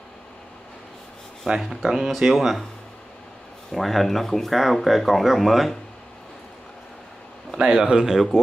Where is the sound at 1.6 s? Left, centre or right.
Centre.